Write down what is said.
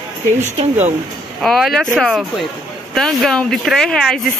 Tem os tangão. Olha só. Tangão de R$ 3,50.